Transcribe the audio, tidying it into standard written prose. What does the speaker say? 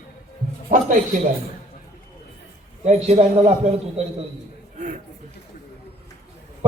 फक्त 192. त्या 192ला आपल्याला तुतारी.